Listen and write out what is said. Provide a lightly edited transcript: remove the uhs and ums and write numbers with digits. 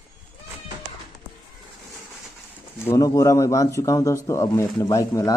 दोनों बोरा मैं बांध चुका हूं दोस्तों। अब मैं अपने बाइक में ला।